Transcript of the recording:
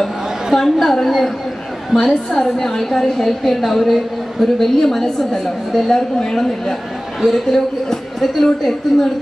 കണ്ടറിഞ്ഞ് മനസ്സറിഞ്ഞ് ആൾക്കാരെ ഹെൽപ്പ് ചെയ്യേണ്ട ഒരു വലിയ മനസ്സുണ്ടല്ലോ, അതെല്ലാവർക്കും വേണമെന്നില്ല. ഉയരത്തിലോട്ട് എത്തുന്നിടത്ത്.